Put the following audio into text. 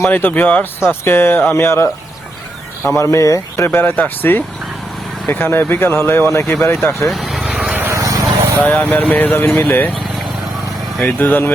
সম্মানিত ভিউয়ার্স, আজকে আমি আর আমার মেয়ে বেড়াইতে আসছি। এখানে বিকাল হলে অনেকেই বেড়াইতে আসে, তাই আমি আর মেহেজাবিন মিলে এই দুজন।